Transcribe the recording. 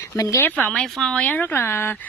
Mình ghép vào mai phôi á rất là.